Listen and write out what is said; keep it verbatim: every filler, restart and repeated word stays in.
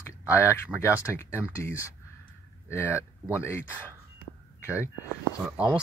I actually, my gas tank empties at one eighth. Okay, so almost.